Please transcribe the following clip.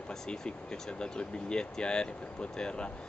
Pacific che ci ha dato i biglietti aerei per poter